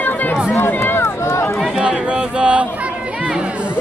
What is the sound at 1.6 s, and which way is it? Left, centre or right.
Chatter, centre.